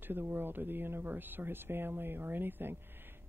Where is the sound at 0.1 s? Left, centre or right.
Right.